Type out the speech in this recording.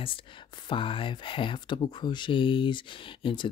Last 5 half double crochets into